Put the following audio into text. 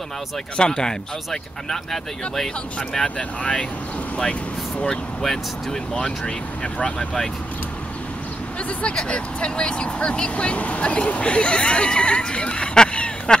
I was like, Sometimes. I was like, I'm not mad that you're late. I'm mad that I forewent doing laundry and brought my bike. Is this like a 10 ways you've hurt me, Quinn? I mean, what did you do?